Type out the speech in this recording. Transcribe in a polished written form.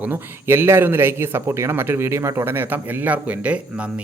എല്ലാവരും ഒന്ന് ലൈക്ക് ചെയ്ത് സപ്പോർട്ട് ചെയ്യണം. മറ്റൊരു വീഡിയോയുമായിട്ട് ഉടനെ എത്താം. എല്ലാവർക്കും എന്റെ നന്ദി.